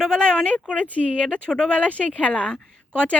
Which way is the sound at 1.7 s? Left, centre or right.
Left.